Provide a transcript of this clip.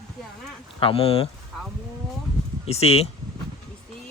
เสี่ยวนะ เผาหมู เผาหมู อีซี อีซี